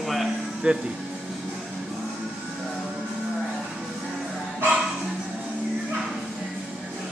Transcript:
50.